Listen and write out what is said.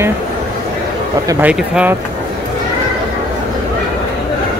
अपने भाई के साथ।